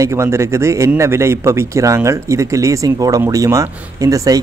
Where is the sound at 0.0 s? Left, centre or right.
Right.